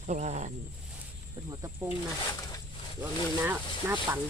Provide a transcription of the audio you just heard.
เพราะว่า เพิ่นหัวตะปงนะ ช่วงนี้นาปัง